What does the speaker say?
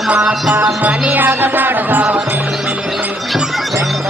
ಮಾತ ಮನಿಯಾಗ ನಡೆದಾವ್ರಿ.